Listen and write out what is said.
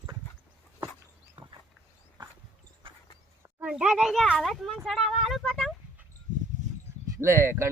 કંઢા થઈ ગયા, હવે તો મને ચડાવવા આલું પતંગ. લે.